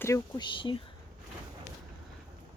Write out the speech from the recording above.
Кущі.